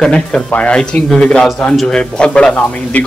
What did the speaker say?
Connect कर पाए। I think Vivek Razdan जो है बहुत बड़ा नाम है हिंदी।